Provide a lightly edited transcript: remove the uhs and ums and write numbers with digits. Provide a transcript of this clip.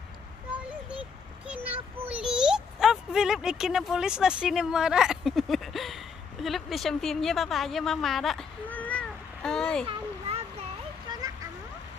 Đi Kinepolis. À, Philip đi Kinepolis là cinema đó. Philip đi xem phim với ba với mama đó. Mama ơi. Cho nó ấm.